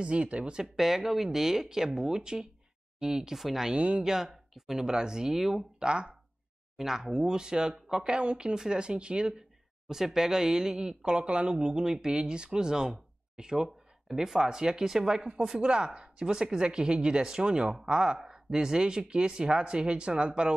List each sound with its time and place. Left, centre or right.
0.0 s speech: right
0.7 s speech: centre
3.3 s speech: centre
3.7 s speech: right
4.0 s speech: centre
5.3 s speech: centre
5.8 s speech: right
6.8 s speech: centre
8.2 s speech: right
9.8 s speech: centre; by 11.5 s right
11.5 s speech: centre